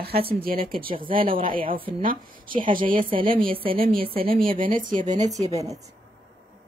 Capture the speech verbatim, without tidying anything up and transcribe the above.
الخاتم ديالها كتجي غزاله ورائعة وفنه، شي حاجة يا سلام يا سلام يا سلام يا بنات يا بنات يا بنات.